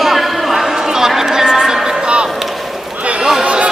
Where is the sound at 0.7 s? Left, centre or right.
Centre.